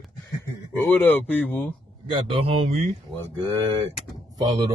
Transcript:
But what up, people? Got the homie. What's good? Follow the